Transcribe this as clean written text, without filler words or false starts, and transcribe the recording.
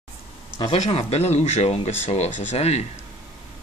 Ma poi c'è una bella luce con questa cosa, sai?